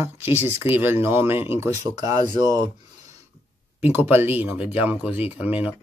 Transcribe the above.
Ci si scrive il nome, in questo caso Pinco Pallino, vediamo così che almeno.